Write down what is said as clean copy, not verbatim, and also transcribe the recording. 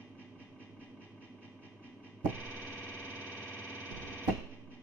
(no speech)